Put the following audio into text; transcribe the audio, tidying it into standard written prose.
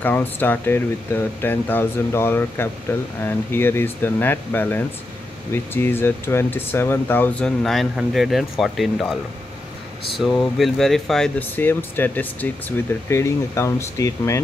Account started with the $10,000 capital, and here is the net balance, which is $27,914. So we'll verify the same statistics with the trading account statement.